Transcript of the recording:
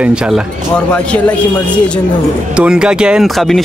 इंशाल्लाह। और बाकी अल्लाह की मर्ज़ी है। तो उनका क्या है इंतखाबी?